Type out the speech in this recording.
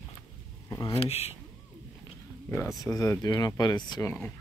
Mas graças a Deus não apareceu não.